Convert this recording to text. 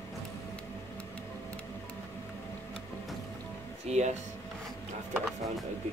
Yes, after I found a good